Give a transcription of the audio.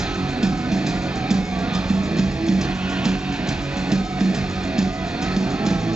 (no speech)